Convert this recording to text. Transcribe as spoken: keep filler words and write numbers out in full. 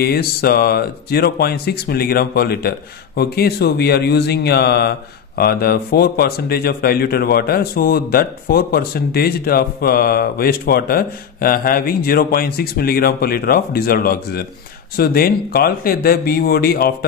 Is uh, zero point six milligram per liter. Okay, so we are using uh, uh, the four percentage of diluted water. So that four percentage of uh, wastewater uh, having zero point six milligram per liter of dissolved oxygen. So then calculate the B O D after.